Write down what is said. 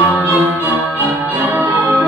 (no speech)